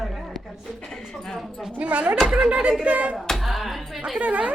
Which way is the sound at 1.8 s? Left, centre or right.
Right.